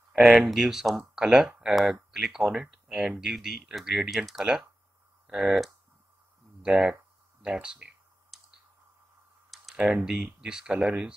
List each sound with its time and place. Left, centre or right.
0.1 s speech: centre
8.3 s clicking: centre
9.5 s computer keyboard: centre
10.2 s speech: centre